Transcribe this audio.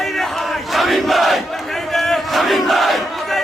শামীম ভাই, শামীম ভাই।